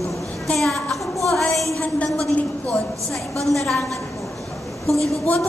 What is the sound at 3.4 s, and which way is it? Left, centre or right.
Speech, centre.